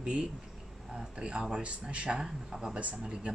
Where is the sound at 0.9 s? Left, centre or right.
Centre.